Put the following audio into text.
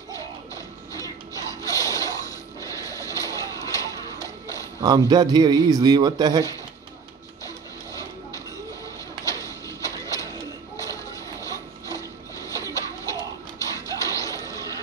I'm dead here easily. What the heck?